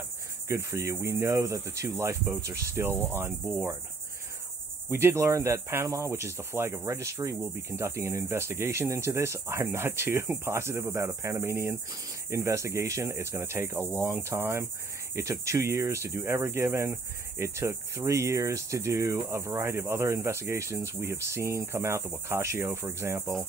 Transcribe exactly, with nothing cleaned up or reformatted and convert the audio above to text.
Good for you. We know that the two lifeboats are still on board. We did learn that Panama, which is the flag of registry, will be conducting an investigation into this. I'm not too positive about a Panamanian investigation. It's gonna take a long time. It took two years to do Ever Given. It took three years to do a variety of other investigations we have seen come out, the Wakashio, for example.